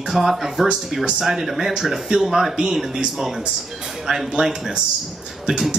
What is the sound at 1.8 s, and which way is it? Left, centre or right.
Speech, centre.